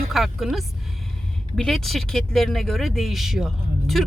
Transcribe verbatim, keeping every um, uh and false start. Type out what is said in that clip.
Yük hakkınız bilet şirketlerine göre değişiyor. Türk